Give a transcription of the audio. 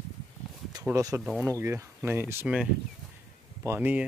थोड़ा सा डाउन हो गया, नहीं इसमें पानी है।